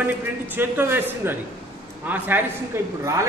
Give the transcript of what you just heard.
Print చేత్తో వేసింది అది. ఆ శారీస్ ఇంకా ఇప్పుడు రాలేదు.